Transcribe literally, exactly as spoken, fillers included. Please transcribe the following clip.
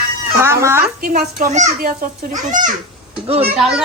মা মা কি মাছ টমেটো দিয়া চচ্চড়ি করছি। গুড। ডাল।